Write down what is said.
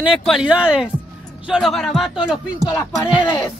Tenés cualidades. Yo los garabatos los pinto a las paredes.